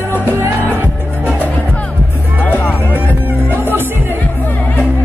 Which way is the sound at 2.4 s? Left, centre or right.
Left.